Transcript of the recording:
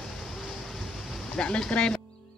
ដាក់លើក្រែម។